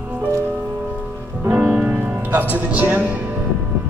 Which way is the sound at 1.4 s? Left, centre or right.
Right.